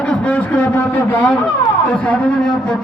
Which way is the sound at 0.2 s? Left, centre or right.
Left.